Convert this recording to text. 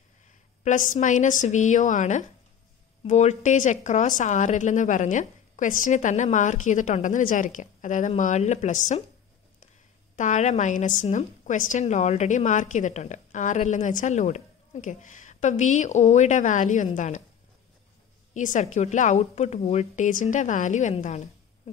Plus minus VO ആണ് voltage across RL എന്ന് പറഞ്ഞ് ക്വസ്റ്റ്യനിൽ തന്നെ മാർക്ക് ചെയ്തിട്ടുണ്ടെന്ന് വിചാരിക്കുക. അതായത് മേളിൽ പ്ലസും താഴെ മൈനസെന്നും ക്വസ്റ്റ്യനിൽ ഓൾറെഡി മാർക്ക് ചെയ്തിട്ടുണ്ട്. RL എന്ന് വെച്ചാൽ ലോഡ്. ഓക്കെ, അപ്പോൾ VOയുടെ വാല്യൂ എന്താണ്? ഈ സർക്യൂട്ടിലെ ഔട്ട്പുട്ട് വോൾട്ടേജിന്റെ വാല്യൂ എന്താണ്?